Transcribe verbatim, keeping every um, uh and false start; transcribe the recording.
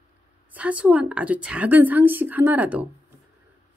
사소한 아주 작은 상식 하나라도.